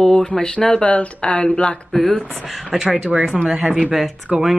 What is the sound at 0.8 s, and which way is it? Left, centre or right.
Speech, left.